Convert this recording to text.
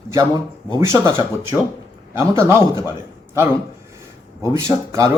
যেমন ভবিষ্যৎ আশা করছো, এমনটা নাও হতে পারে, কারণ ভবিষ্যৎ কারো।